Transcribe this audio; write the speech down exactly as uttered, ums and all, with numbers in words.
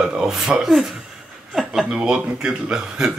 Aufwachst und einem roten Kittel dabei.